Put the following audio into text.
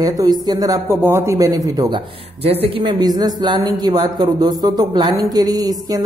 है तो इसके अंदर आपको बहुत ही बेनिफिट होगा। जैसे कि मैं बिजनेस प्लानिंग की बात करूं दोस्तों, तो प्लानिंग के लिए इसके अंदर।